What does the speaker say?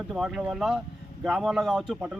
మాటల వల్ల గ్రామాల్లో కావచ్చు, పట్టణాల్లో.